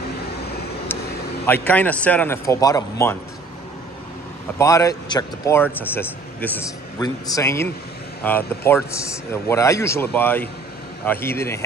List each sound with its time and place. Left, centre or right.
1.4 s a man's voice: centre
4.6 s a man's voice: centre